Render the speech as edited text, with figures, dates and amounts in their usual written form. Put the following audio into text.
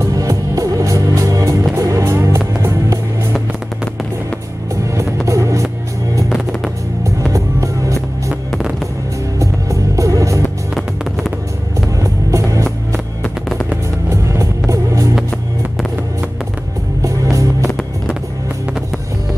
(no speech)